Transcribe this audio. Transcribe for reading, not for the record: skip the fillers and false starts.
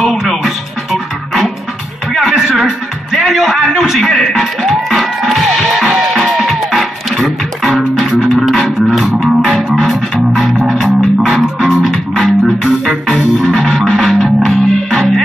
Notes. We got Mr. Daniel Anucci. Hit it.